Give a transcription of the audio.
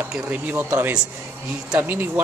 Que reviva otra vez. Y también igual.